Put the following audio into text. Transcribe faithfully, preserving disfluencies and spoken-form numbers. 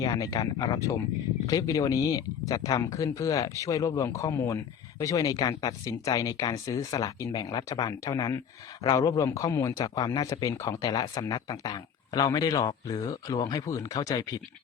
ญาณในการรับชม คลิปวิดีโอนี้จัดทำขึ้นเพื่อช่วยรวบรวมข้อมูล เพื่อช่วยในการตัดสินใจในการซื้อสลากกินแบ่งรัฐบาลเท่านั้น เรารวบรวมข้อมูลจากความน่าจะเป็นของแต่ละสำนักต่างๆ เราไม่ได้หลอกหรือลวงให้ผู้อื่นเข้าใจผิด